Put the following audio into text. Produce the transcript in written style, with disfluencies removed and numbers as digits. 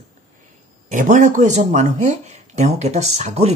এবাৰ আকৌ এজন মানুহে তেওঁক এটা ছাগলী।